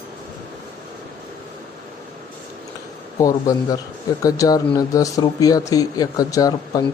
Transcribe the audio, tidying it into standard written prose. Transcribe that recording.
પોરબંદર 1010 રૂપિયાથી 1000.